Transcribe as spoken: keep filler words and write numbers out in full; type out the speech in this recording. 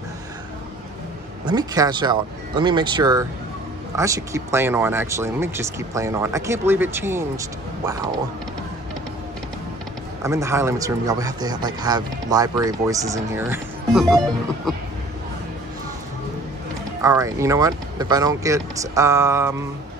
Let me cash out. Let me make sure. I should keep playing on, actually. Let me just keep playing on. I can't believe it changed. Wow. I'm in the high limits room, y'all. We have to like have library voices in here. All right, you know what? If I don't get, um,